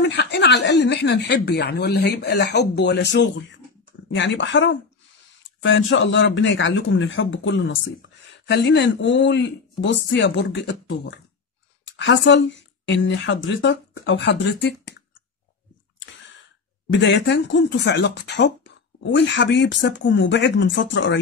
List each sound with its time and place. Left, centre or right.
0.0 s a man's voice: left
16.9 s a man's voice: left